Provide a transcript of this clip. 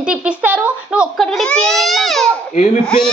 ఇప్పిస్తారు, నువ్వు ఒక్కటి కూడా ఇప్పియవేంది నాకు? ఏమి?